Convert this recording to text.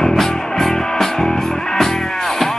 (no speech)